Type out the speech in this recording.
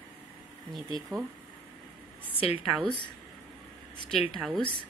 ये देखो silt house, स्टिल्ट हाउस।